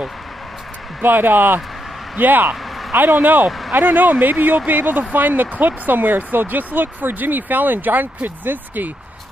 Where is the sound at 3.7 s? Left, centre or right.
Right.